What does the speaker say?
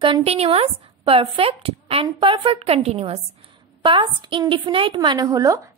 Continuous, perfect and perfect continuous. Past indefinite মানে হলো